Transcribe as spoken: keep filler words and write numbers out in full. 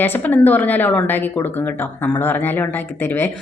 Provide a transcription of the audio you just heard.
കേശപ്പൻ എന്ത് പറഞ്ഞാലും അവൾ ഉണ്ടാക്കി കൊടുക്കും കേട്ടോ. നമ്മൾ പറഞ്ഞാലും ഉണ്ടാക്കി തരുവേ.